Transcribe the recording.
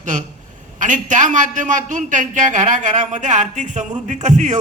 आणि त्या माध्यमातून त्यांच्या घराघरामध्ये आर्थिक समृद्धी कशी येऊ.